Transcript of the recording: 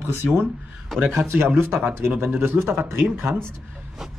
Kompression und dann kannst du hier am Lüfterrad drehen. Und wenn du das Lüfterrad drehen kannst,